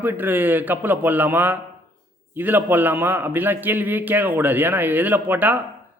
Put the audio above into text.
Computer கப்பில் போடலாமா, இதில் போடலாமா அப்படிலாம் கேள்வியே கேட்கக்கூடாது. ஏன்னா எதில் போட்டால்